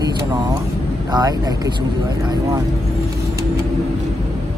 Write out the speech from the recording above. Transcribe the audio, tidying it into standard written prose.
Cho nó. Đấy, đẩy kịch xuống dưới đấy đúng không?